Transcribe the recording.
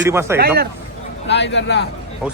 मस्त आहे एकदम. पाहू.